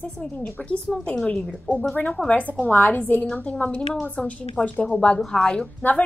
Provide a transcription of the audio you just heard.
Sei se eu entendi, porque isso não tem no livro. O Grover não conversa com o Ares, ele não tem uma mínima noção de quem pode ter roubado o raio. Na